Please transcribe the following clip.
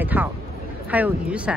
套，还有雨伞。